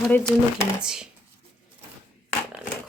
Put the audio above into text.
ঘরের জন্য কিনেছি।